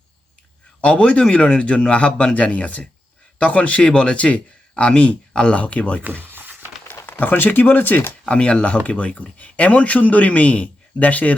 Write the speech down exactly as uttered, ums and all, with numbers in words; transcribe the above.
অবৈধ মিলনের জন্য আহ্বান জানিয়েছে। তখন সে বলেছে, আমি আল্লাহকে ভয় করি। তখন সে কি বলেছে? আমি আল্লাহকে ভয় করি। এমন সুন্দরী মেয়ে দেশের।